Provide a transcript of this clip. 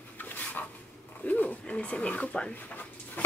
Ooh, and they sent me a coupon.